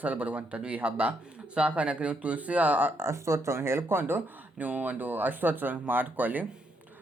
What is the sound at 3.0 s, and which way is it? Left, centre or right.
Speech, right.